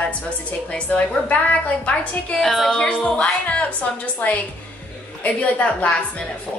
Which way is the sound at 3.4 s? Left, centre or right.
Left.